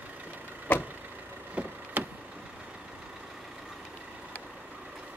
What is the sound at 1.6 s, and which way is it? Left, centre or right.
Vehicle, right.